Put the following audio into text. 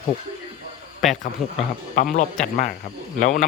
6 8ขับ6นะครับ ปั๊มรอบจัดมากครับ แล้วน้ำ